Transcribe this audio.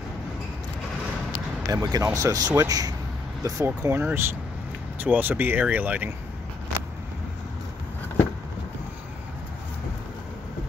And we can also switch the four corners to also be area lighting.